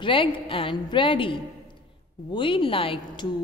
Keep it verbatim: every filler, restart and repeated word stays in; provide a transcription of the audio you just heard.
Greg and Brady. We like to.